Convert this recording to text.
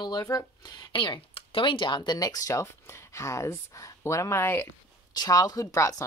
All over it. Anyway, going down, the next shelf has one of my childhood Bratz.